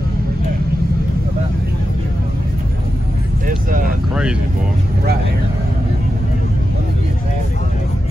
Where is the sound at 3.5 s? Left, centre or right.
Right.